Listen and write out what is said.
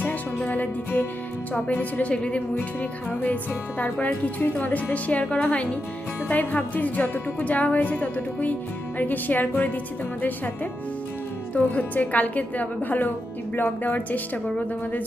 সন্ধ্যাবেলার দিকে চপ এনেছিল, সেগুলো দিয়ে মুড়ি টুড়ি খাওয়া হয়েছে। তো তারপর আর কিছুই তোমাদের সাথে শেয়ার করা হয়নি। তো তাই ভাবছি যে যতটুকু যাওয়া হয়েছে ততটুকুই আর কি শেয়ার করে দিচ্ছি তোমাদের সাথে। তো হচ্ছে কালকে আবার ভালো ব্লগ দেওয়ার চেষ্টা করবো তোমাদের।